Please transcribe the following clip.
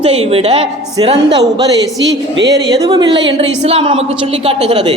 விட சிறந்த உபதேசி வேறு எதுவும் இல்லை என்று இஸ்லாம் நமக்கு சொல்லி காட்டுகிறது.